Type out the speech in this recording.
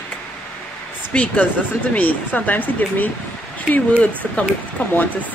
Speak, 'cause listen to me. Sometimes he give me 3 words to come on to.